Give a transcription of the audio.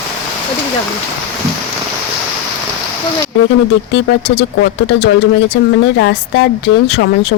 ওদিকে যাবো না। এখানে দেখতেই পাচ্ছ যে কতটা জল জমে গেছে, মানে রাস্তা আর ড্রেন সমান সমান।